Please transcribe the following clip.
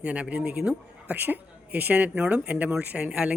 ഞാൻ അഭിനന്ദിക്കുന്നു. പക്ഷേ ഏഷ്യാനെറ്റിനോടും എന്റെ മോൾ ഷൈൻ അല്ലെങ്കിൽ.